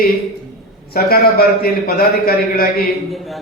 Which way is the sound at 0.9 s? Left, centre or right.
Left.